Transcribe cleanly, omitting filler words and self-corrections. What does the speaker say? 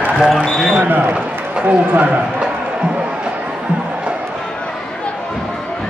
Timeout. Full timeout.